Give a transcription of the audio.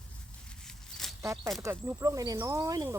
ตัดไปแล้วก็ยุบลงในน้อยๆหนึ่งดอก